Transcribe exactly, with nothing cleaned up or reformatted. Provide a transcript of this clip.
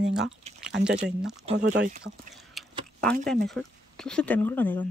아닌가? 안 젖어 있나? 어, 젖어 있어. 빵 때문에, 술, 소스 때문에 흘러내렸네.